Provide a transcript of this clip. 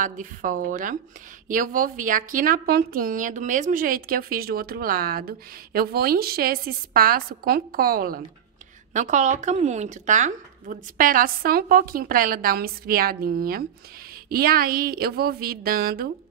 De fora. E eu vou vir aqui na pontinha, do mesmo jeito que eu fiz do outro lado. Eu vou encher esse espaço com cola. Não coloca muito, tá? Vou esperar só um pouquinho pra ela dar uma esfriadinha. E aí, eu vou vir dando